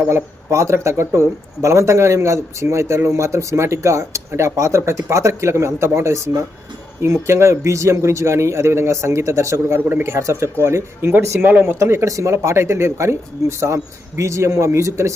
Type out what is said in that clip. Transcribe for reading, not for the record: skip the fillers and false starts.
వాళ్ళ పాత్రకు తగ్గట్టు బలవంతంగా ఏం కాదు, సినిమా ఇతరులు మాత్రం సినిమాటిక్గా అంటే ఆ పాత్ర ప్రతి పాత్ర కీలకమే, అంత బాగుంటుంది సినిమా. ఈ ముఖ్యంగా బీజిఎం గురించి కానీ అదేవిధంగా సంగీత దర్శకుడు గారు కూడా మీకు హ్యాట్సాఫ్ చెప్పుకోవాలి. ఇంకోటి సినిమాలో మొత్తం ఇక్కడ సినిమాలో పాట అయితే లేదు, కానీ బీజిఎం ఆ మ్యూజిక్తోనే.